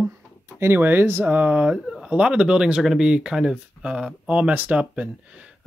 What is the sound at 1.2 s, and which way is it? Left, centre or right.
Speech, centre.